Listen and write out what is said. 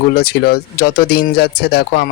ছিল। যত দিন যাচ্ছে দেখো।